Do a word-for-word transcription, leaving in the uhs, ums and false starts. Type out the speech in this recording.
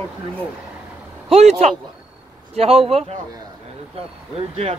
Who you talk? Jehovah. Yeah. Every day I